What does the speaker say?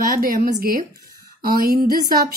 Where the MS gave. In this option.